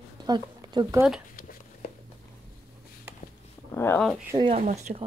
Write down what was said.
Like, they're good. Alright, I'll show you how my sticker.